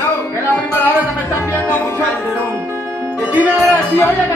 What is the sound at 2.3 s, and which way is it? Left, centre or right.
Music, right.